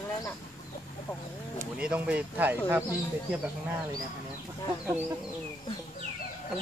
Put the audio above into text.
แล้วน่ะ ของ โอ้โหนี่ต้องไปถ่ายภาพนิ่งไปเทียบกับข้างหน้าเลยนะอันเนี้ย เออ